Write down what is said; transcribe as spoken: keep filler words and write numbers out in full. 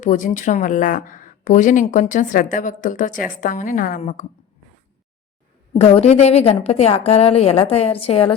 పూజించడం వల్ల పూజను ఇంకొంచెం శ్రద్ధాభక్తులతో చేస్తామని నా నమ్మకం. గౌరీదేవి గణపతి ఆకారాలు ఎలా తయారు చేయాలో.